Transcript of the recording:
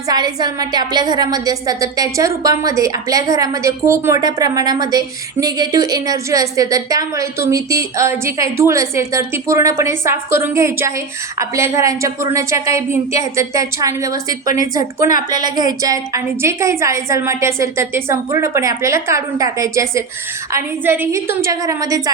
जाळे जळमाटे आपल्या घरामध्ये असतात, तर त्याच्या रूपामध्ये आपल्या घरामध्ये खूप मोठ्या प्रमाणामध्ये निगेटिव्ह एनर्जी असते. तर त्यामुळे तुम्ही ती जी काही धूळ असेल तर ती पूर्णपणे साफ करून घ्यायची आहे. आपल्या घरांच्या पूर्णच्या काही भिंती आहेत तर त्या छान व्यवस्थितपणे झटकून आपल्याला घ्यायच्या आहेत आणि जे काही जाळे जळमाटे असेल तर ते संपूर्णपणे आपल्याला काढून टाकायचे असेल. आणि जरीही तुमच्या घरामध्ये